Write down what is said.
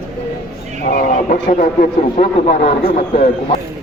ಪಕ್ಷದ ಅಧ್ಯಕ್ಷರು ಶಿವಕುಮಾರ್ ಅವರಿಗೆ ಮತ್ತೆ ಕುಮಾರ್.